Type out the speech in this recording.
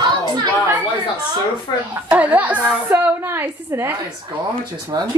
Oh wow, what is that sofa? Oh, that's so nice, isn't it? That is gorgeous, man.